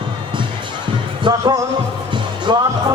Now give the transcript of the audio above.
যখন।